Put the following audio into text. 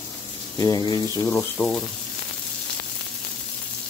Bien, vi sui rostoro.